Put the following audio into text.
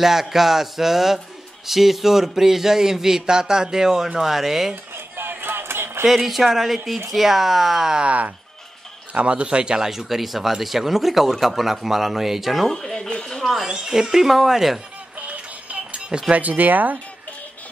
Acasă și surpriză, invitata de onoare, Perișoara Letiția! Am adus-o aici la jucării să vadă și acum. Nu cred că a urcat până acum la noi aici, nu? Nu cred, e prima oară. E prima oară. Îți place de ea?